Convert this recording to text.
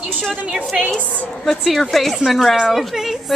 You show them your face. Let's see your face, Monroe. Your face.